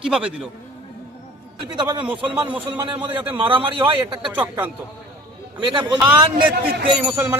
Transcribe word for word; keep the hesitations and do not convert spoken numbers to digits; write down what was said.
কিভাবে দিল? কল্পিতভাবে মুসলমান মুসলমানের মধ্যে যাতে মারামারি হয়, এটা একটা চক্রান্ত। আমি এটা বল নেতৃত্বে এই মুসলমান।